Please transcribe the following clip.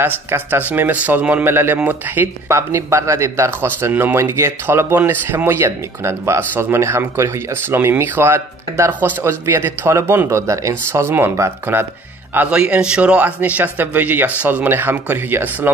است که از تصمیم سازمان ملل متحد مبنی بر رد درخواست نمایندگی طالبان نیز حمایت می کند و از سازمان همکاری های اسلامی می خواهد درخواست عضویت طالبان را در این سازمان رد کند. اعضای این شورا از نشست ویژه سازمان همکاری های اسلامی.